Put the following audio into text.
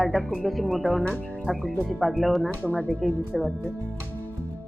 ডালটা খুব বেশি মোটাও না আর খুব বেশি পাতলাও না, তোমরা দেখেই বুঝতে পারছো।